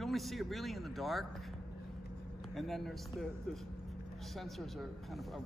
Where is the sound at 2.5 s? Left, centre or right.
Centre.